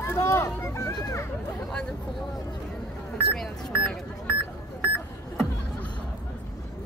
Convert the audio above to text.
완전 보고. 지민한테 전화해야겠다.